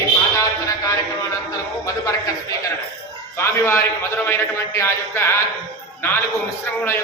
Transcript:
పాదార్చన కార్యక్రమం అనంతరము మధుపర్క స్వీకరణ. స్వామివారికి మధురమైనటువంటి ఆ యొక్క 4 మిశ్రమముల.